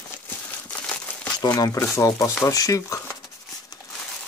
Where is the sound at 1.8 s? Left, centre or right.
Left.